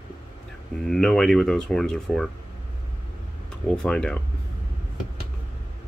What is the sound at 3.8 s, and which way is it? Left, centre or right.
Speech, centre.